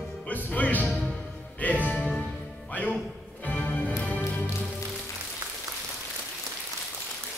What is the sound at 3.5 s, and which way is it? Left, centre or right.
Music, left.